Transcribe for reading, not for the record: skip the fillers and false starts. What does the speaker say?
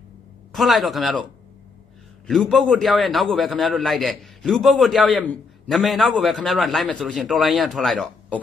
ထွက်လိုက်တော့ခင်ဗျားတို့လူပုဂ္ဂိုလ်တယောက်ရဲ့နောက်ကိုပဲခင်ဗျားတို့လိုက်တယ်လူပုဂ္ဂိုလ်တယောက်ရဲ့နာမည်နောက်ကိုပဲခင်ဗျားတို့ကလိုက်မယ်ဆိုလို့ရှိရင်တော်လိုင်းရထွက်လိုက်တော့။